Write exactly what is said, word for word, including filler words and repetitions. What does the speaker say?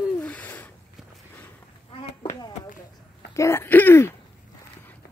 I have to go, but Kaya,